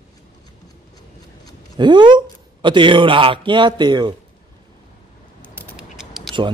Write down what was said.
哎呦，啊对啦，惊著。